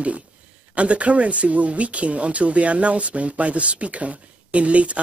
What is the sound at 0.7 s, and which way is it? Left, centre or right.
Speech, right.